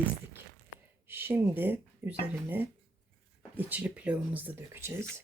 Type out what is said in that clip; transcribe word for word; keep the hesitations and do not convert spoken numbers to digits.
Dizdik. Şimdi üzerine içli pilavımızı dökeceğiz.